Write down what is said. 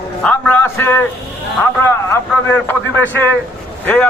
আমরা আছি, আমরা আপনাদের প্রতিবেশী এই।